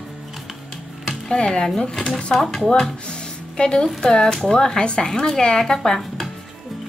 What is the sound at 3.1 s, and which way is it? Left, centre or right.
Music, left.